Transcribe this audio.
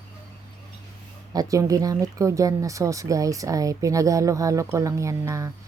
At yung ginamit ko dyan na sauce guys ay pinaghalo-halo ko lang yan na.